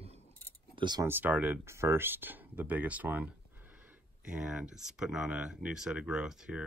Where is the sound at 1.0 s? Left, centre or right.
Right.